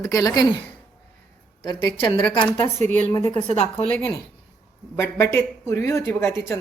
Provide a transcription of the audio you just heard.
केलं की नाही, तर ते चंद्रकांता सिरियलमध्ये कसं दाखवलं की नाही, बटबटीत पूर्वी होती बघा ती.